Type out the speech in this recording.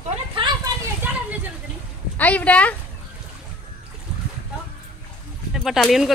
आइए बेटा। बटालियन को।